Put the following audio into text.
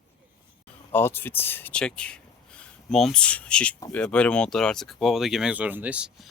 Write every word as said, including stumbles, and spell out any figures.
Outfit check. Mont. Şiş, böyle montları artık bu havada giymek zorundayız.